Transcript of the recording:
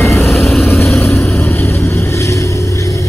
(no speech)